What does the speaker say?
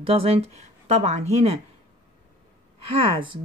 Doesn't. طبعا هنا has.